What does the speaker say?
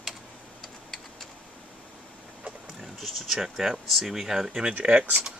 And just to check that, we see we have ImageX.